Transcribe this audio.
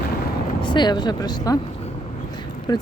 Все, я вже прийшла.